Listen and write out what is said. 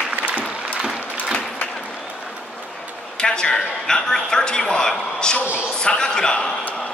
Catcher number 31, Shogo Sakakura.